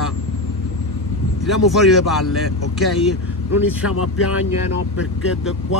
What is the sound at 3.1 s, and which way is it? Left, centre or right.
Speech, left.